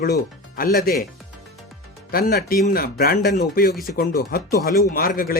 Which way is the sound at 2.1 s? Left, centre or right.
Left.